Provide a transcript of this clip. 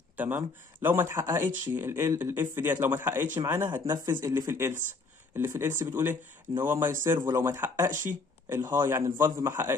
تمام. لو ما اتحققتش ال if ديت، لو ما اتحققتش معانا هتنفذ اللي في ال else. اللي في ال else بتقول إيه؟ ان هو my servo لو ما اتحققش ال high، يعني ال valve ما حقق.